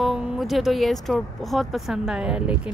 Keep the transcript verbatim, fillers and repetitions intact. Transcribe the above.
मुझे तो ये स्टोर बहुत पसंद आया है, लेकिन।